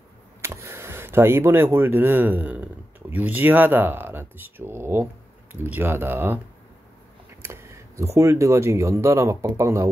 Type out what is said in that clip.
자, 이번에 hold는 유지하다 라는 뜻이죠. 유지하다. 그래서 hold가 지금 연달아 막 빵빵 나오고.